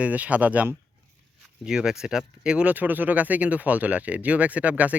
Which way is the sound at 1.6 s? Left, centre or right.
Centre.